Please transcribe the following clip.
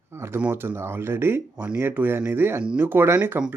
అర్థమవుతుంది. Already 1A 2A అనేది అన్నీ కూడా కంప్లీట్.